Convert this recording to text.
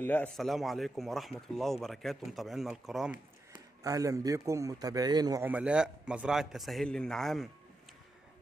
الله. السلام عليكم ورحمة الله وبركاته. متابعينا الكرام، أهلا بكم متابعين وعملاء مزرعة تساهيل للنعام.